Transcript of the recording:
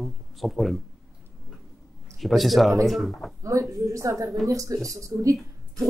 Sans problème. Je sais pas si ça... Par exemple, moi, je veux juste intervenir sur ce que vous dites. Pour